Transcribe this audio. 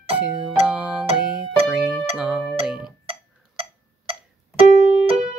2 lolly, 3 lolly.